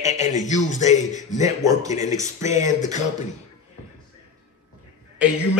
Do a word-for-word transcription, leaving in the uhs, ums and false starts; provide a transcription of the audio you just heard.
And, and to use their networking and expand the company. And you